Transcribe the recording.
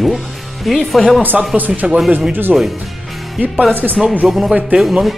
U e foi relançado para o Switch agora em 2018. E parece que esse novo jogo não vai ter o nome.